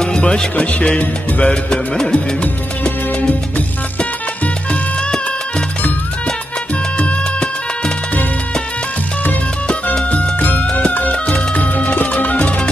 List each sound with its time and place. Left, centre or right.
0.0 s music: centre
2.1 s music: left
7.0 s music: left
10.4 s music: left